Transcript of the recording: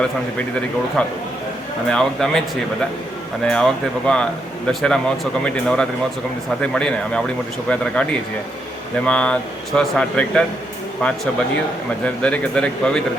રાજસ્થાનની પેઢી તરીકે ઓળખાતું અને આ વખતે અમે જ છીએ બધા. અને આ વખતે ભગવાન દશેરા મહોત્સવ કમિટી, નવરાત્રિ મહોત્સવ કમિટી સાથે મળીને અમે આવડી મોટી શોભાયાત્રા કાઢીએ છીએ, જેમાં 6-7 ટ્રેક્ટર, 5-6 બગીઓ, એમાં દરેકે દરેક પવિત્ર.